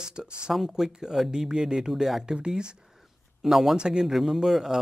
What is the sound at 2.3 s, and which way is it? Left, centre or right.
Speech, right.